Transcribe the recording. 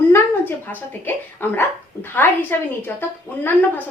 অন্যান্য যে ভাষা থেকে আমরা ধার হিসাবে নিয়েছি, অর্থাৎ অন্যান্য ভাষা।